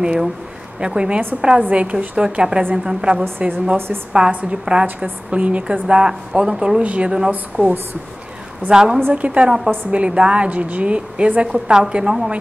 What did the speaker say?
É com imenso prazer que eu estou aqui apresentando para vocês o nosso espaço de práticas clínicas da odontologia do nosso curso. Os alunos aqui terão a possibilidade de executar o que normalmente